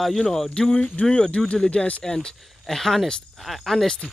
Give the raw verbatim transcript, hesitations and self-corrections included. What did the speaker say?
You know, doing, doing your due diligence and uh, honest, uh, honesty.